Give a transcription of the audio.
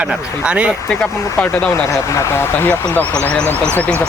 आणि प्रत्येक आपण पार्ट धावणार आहे आपण आता. आता ही आपण दाखवलं, ह्यानंतर सेटिंगचा.